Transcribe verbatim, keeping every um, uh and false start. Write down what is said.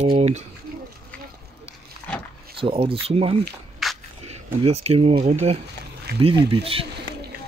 Und so, Auto zumachen. Und jetzt gehen wir mal runter. Bidi Beach.